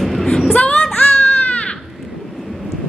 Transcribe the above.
Pesawat ah.